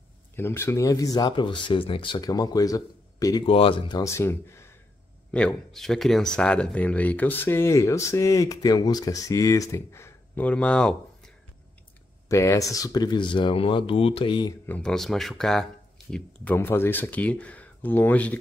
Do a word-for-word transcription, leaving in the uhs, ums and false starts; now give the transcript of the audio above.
Eu não preciso nem avisar pra vocês, né, que isso aqui é uma coisa perigosa. Então, assim, meu, se tiver criançada vendo aí, que eu sei, eu sei que tem alguns que assistem, normal. Peça supervisão no adulto aí, não vão se machucar. E vamos fazer isso aqui longe de